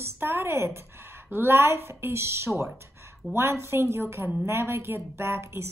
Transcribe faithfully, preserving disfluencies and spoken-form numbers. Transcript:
Start it. Life is short. One thing you can never get back is